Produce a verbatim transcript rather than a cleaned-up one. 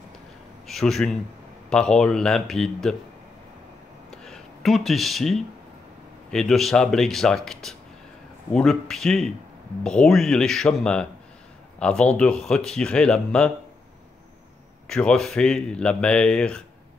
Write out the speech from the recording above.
sous une parole limpide. Tout ici est de sable exact, où le pied brouille les chemins avant de retirer la main, tu refais la mer.